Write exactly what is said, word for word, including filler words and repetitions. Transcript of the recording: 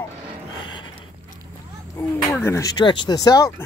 We're gonna stretch this out.